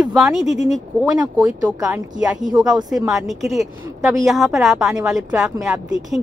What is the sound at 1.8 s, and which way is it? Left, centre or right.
Speech, centre.